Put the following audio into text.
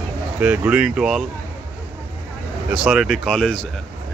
Okay, good evening to all. SRIT College.